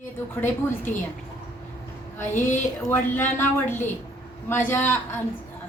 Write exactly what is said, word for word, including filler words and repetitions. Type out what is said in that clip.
हे दुखडे बोलतीय. ही वडिलांना वडली माझ्या.